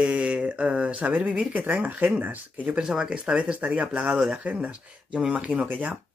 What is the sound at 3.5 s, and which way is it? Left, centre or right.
Speech, right.